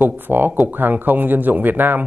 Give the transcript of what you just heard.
Cục Phó Cục Hàng không Dân dụng Việt Nam.